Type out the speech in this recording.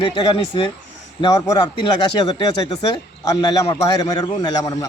টাকা নিছে, নেওয়ার পর আর 3,80,000 টাকা চাইতেছে, আর নাইলে আমার বাইরে মেরাবো, নাইলে আমার।